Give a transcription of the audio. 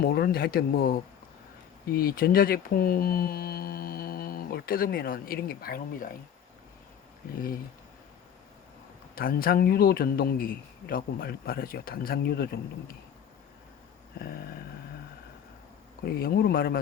모르는데 하여튼 뭐 이 전자제품을 뜯으면은 이런 게 많이 옵니다. 이 단상유도 전동기라고 말하죠. 단상유도 전동기. 그리고 영어로 말하면